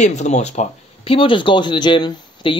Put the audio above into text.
Gym for the most part. People just go to the gym, they